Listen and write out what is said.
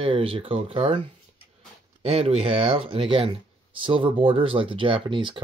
There's your code card. And we have, and again, silver borders like the Japanese